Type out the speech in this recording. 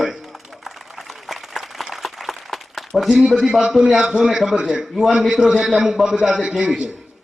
પછીની બધી બાબતોની આપ સૌને ખબર છે. યુવાન મિત્રો છે એટલે અમુક બાબત આજે કેવી છે.